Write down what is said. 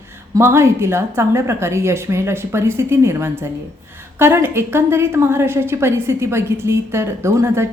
महायुतीला चांगल्या प्रकारे यश मिळेल अशी परिस्थिती निर्माण झाली आहे. कारण एकंदरीत महाराष्ट्राची परिस्थिती बघितली तर 2000.